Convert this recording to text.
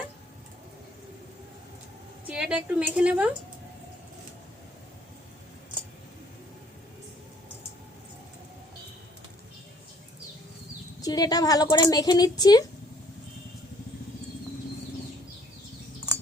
চিড়েটা একটু মেখে নেব। চিড়েটা ভালো করে মেখে নিচ্ছি।